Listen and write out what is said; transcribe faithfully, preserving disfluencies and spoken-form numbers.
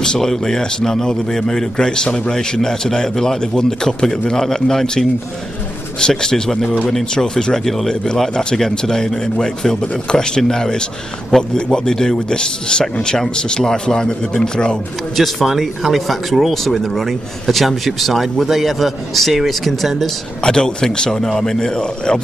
Absolutely, yes, and I know there'll be a mood of great celebration there today. It'll be like they've won the cup. It'll be like that nineteen sixties when they were winning trophies regularly. It'll be like that again today in, in Wakefield. But the question now is what the, what they do with this second chance, this lifeline that they've been thrown. Just finally, Halifax were also in the running, the Championship side. Were they ever serious contenders? I don't think so, no. I mean,